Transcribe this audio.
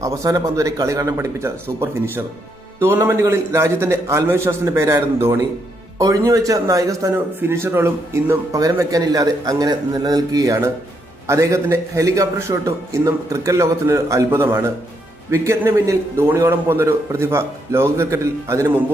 അവസാന പന്ത് വരെ കളി കാണാൻ പഠിപ്പിച്ച സൂപ്പർ ഫിനിഷർ. ടൂർണമെന്റുകളിൽ രാജ്യത്തിന്റെ ആത്മവിശ്വാസത്തിന്റെ പേരായിരുന്നു ധോണി. ഒഴിഞ്ഞുവെച്ച നായകസ്ഥാനവും ഫിനിഷർ റോളും ഇന്നും പകരം വെക്കാനില്ലാതെ അങ്ങനെ നിലനിൽക്കുകയാണ്. അദ്ദേഹത്തിന്റെ ഹെലികോപ്റ്റർ ഷോട്ടും ഇന്നും ക്രിക്കറ്റ് ലോകത്തിനൊരു അത്ഭുതമാണ്. വിക്കറ്റിന് പിന്നിൽ ധോണിയോളം പോന്നൊരു പ്രതിഭ ലോക ക്രിക്കറ്റിൽ അതിനു മുമ്പ്.